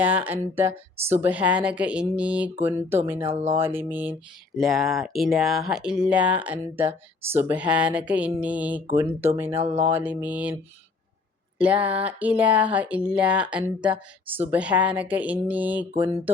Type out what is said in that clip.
അൻത സുബ്ഹാനക ഇന്നി കുൻതു മിനൽ ളാലിമീൻ. ലാ ഇലാഹ ഇല്ലാ അൻത സുബ്ഹാനക ഇന്നി കുൻതു മിനൽ ളാലിമീൻ. ലാ ഇലാഹ ഇല്ലാ അൻത സുബ്ഹാനക ഇന്നി കുൻതു.